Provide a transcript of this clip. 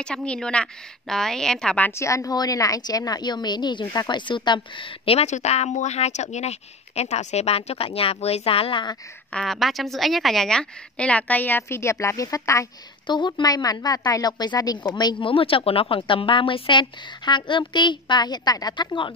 200.000 luôn ạ. Đấy, em Thảo bán tri ân thôi nên là anh chị em nào yêu mến thì chúng ta có thể sưu tầm. Nếu mà chúng ta mua hai chậu như này, em Thảo sẽ bán cho cả nhà với giá là 350 nhé cả nhà nhá. Đây là cây phi điệp lá viên phát tài, thu hút may mắn và tài lộc về gia đình của mình. Mỗi một chậu của nó khoảng tầm 30 cm. Hàng ươm ki và hiện tại đã thắt ngọn.